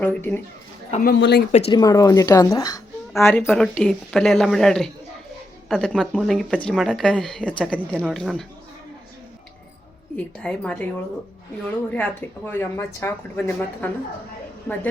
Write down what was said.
ಇಟ್ಟೀನಿ. ಅಮ್ಮ ಮೂಲಂಗಿ ಪಚಡಿ ಮಾಡುವ ಒಂದಿಟ ಅಂದ್ರೆ ಆರಿಪ ರೊಟ್ಟಿ ಪಲ್ಯ ಎಲ್ಲ ಮಾಡ್ಯಾಳ್ರಿ. ಅದಕ್ಕೆ ಮತ್ತು ಮೂಲಂಗಿ ಪಚಡಿ ಮಾಡೋಕೆ ಹೆಚ್ಚಾಕತ್ತಿದ್ದೆ ನೋಡ್ರಿ ನಾನು. ಈಗ ಟೈಮ್ ಅಲ್ಲಿ 7, 7:30 ಆತ್ರಿ. ಹೋಗಿ ಅಮ್ಮ ಚಹಾ ಕೊಟ್ಟು ಬಂದೆ. ಮತ್ತು ನಾನು ಮಧ್ಯಾಹ್ನ.